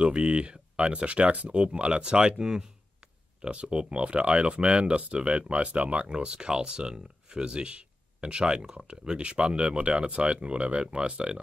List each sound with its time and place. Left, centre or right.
0.0 s speech: right